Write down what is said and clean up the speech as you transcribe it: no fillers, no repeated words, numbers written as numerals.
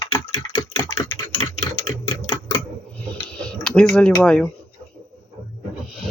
І заливаю.